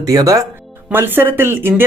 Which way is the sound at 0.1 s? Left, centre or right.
Right.